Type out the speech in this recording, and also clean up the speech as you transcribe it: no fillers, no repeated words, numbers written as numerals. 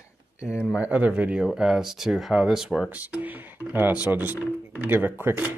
in my other video as to how this works. So I'll just give a quick